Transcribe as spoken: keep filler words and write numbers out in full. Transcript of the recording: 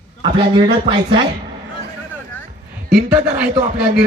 आपला निर्णय पाहायचा आहे. इंतजार आहे तो आपल्या निर्णय.